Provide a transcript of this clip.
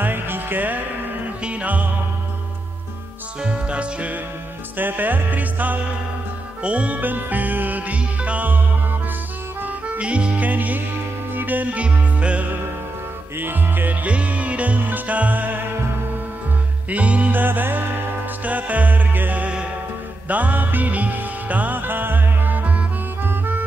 Ich gern hinauf. Such das schönste Bergkristall oben für dich aus. Ich kenn jeden Gipfel, ich kenn jeden Stein. In der Welt der Berge, da bin ich daheim.